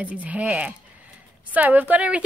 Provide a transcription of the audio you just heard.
His hair. So we've got everything.